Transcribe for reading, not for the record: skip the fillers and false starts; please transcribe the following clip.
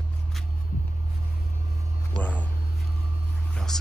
Wow.